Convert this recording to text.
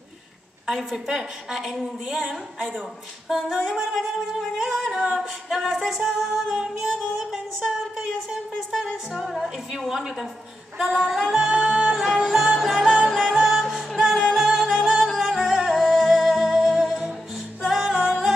I prepare, and in the end, I do. Cuando yo mañana, mañana, mañana, ya habrás cesado el miedo de pensar que yo siempre estaré sola. If you want, you can. La la la la la la la la la la la la la la la la la la.